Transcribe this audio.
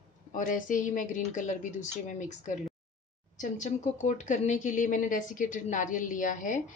और ऐसे ही मैं ग्रीन कलर भी दूसरे में मिक्स कर लूँ। चमचम को कोट करने के लिए मैंने डेसिकेटेड नारियल लिया है।